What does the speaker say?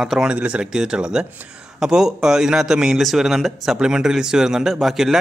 മാത്രമാണ് ഇതിൽ സെലക്ട് ചെയ്തിട്ടുള്ളത്. അപ്പോൾ ഇതിനകത്ത് മെയിൻ ലിസ്റ്റ് വരുന്നുണ്ട്, സപ്ലിമെന്ററി ലിസ്റ്റ് വരുന്നുണ്ട്, ബാക്കി എല്ലാ